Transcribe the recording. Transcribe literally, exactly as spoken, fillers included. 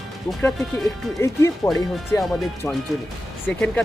উখড়া থেকে একটু এগিয়ে পড়ে হচ্ছে আমাদের চঞ্চনি। সেখানকার।